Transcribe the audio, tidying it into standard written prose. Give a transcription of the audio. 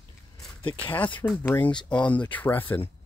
that Catherine brings on the Treffin.